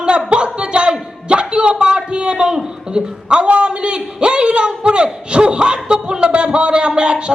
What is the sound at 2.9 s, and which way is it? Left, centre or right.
A man's voice, right.